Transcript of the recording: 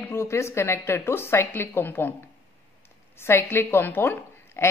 Group is connected to cyclic compound. Cyclic compound.